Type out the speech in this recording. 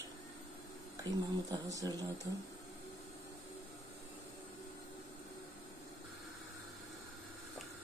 Kıymamı da hazırladım.